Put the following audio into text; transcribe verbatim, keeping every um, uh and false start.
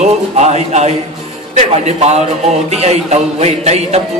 Ai ai te vai te paro o ti ei tau e tei tapu.